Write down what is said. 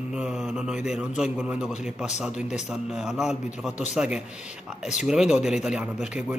Non ho idea, non so in quel momento cosa gli è passato in testa all'arbitro. Fatto sta che sicuramente odia l'italiana, perché